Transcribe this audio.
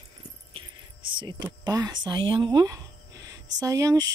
So ito pa, sayang oh. Sayang.